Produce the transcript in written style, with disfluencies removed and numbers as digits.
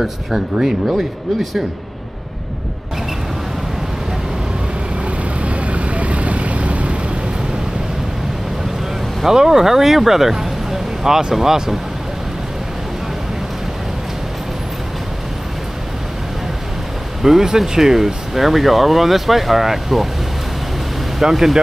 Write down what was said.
Starts to turn green really, really soon. Hello, how are you, brother? Awesome, awesome. Booze and Chews. There we go. Are we going this way? All right, cool. Dunkin'